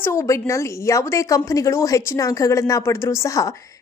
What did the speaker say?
ಬಿಡ್ನಲ್ಲಿ ಯಾವುದೇ ಕಂಪನಿಗಳು ಹೆಚ್ಚಿನ ಅಂಕಗಳನ್ನು ಪಡೆದರೂ ಸಹ.